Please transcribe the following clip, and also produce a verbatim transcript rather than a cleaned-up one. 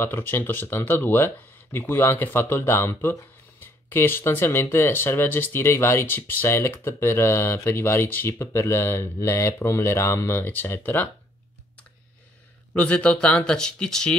quattrocentosettantadue, di cui ho anche fatto il dump, che sostanzialmente serve a gestire i vari chip select per, per i vari chip, per le, le EPROM, le RAM, eccetera. Lo Z ottanta C T C.